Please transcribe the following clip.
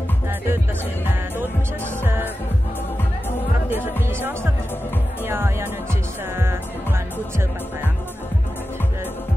Töötasin tootmises praktiliselt 5 aastat ja nüüd siis olen kutseõpetaja.